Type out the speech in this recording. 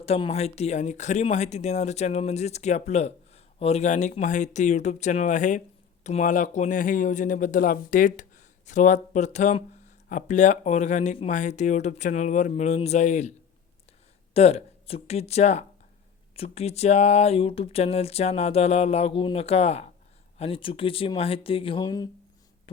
प्रथम माहिती आणि खरी माहिती देणारं चॅनल म्हणजेच की आपलं ऑर्गॅनिक माहिती यूट्यूब चॅनल आहे. तुम्हाला कोण्याही योजनेबद्दल अपडेट सर्वात प्रथम आपल्या ऑर्गॅनिक माहिती यूट्यूब चॅनलवर मिळून जाईल. तर चुकीच्या यूट्यूब चॅनलच्या नादाला लागू नका आणि चुकीची माहिती घेऊन.